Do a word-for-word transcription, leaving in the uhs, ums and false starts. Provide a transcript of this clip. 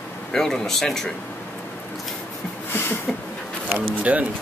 Building a sentry. I'm done.